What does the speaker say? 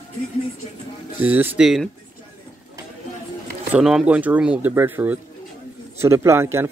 This is the stain. So now I'm going to remove the breadfruit so the plant can